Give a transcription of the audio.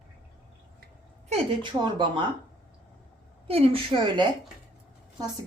Ve de çorbama benim şöyle nasıl